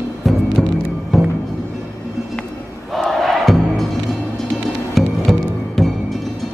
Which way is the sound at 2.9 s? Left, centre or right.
Centre.